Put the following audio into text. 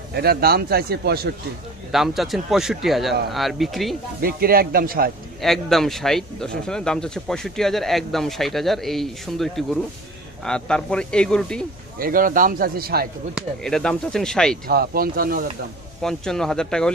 এটার দাম চাইছে 65। দাম চাচ্ছেন 65,000। আর বিক্রি? বিক্রি একদম 60। একদম 60। দর্শক শুনে দাম চাচ্ছে 65,000, একদম 60,000 এই সুন্দর একটি গরু। আর তারপরে এই গরুটি? এই গরুর দাম চাইছে 60, বুঝছেন? এটা দাম চাচ্ছেন 60। হ্যাঁ, 55,000 দাম। 55,000 টাকা হলে।